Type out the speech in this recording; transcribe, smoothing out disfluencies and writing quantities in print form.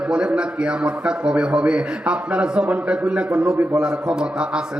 বলেন না কিয়ামতটা কবে হবে? আপনারা জবানটা খুললে কোন নবী বলার ক্ষমতা আছে?